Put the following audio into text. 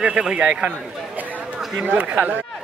थे भैया एखन भी 3 गोल खा ले।